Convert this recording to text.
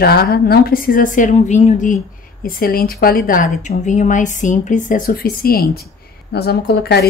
Jarra, não precisa ser um vinho de excelente qualidade, um vinho mais simples é suficiente. Nós vamos colocar